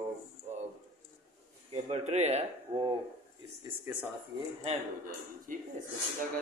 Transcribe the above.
Cable tray है वो इसके साथ ये हैंग हो जाएगी, ठीक है। इसको सीधा।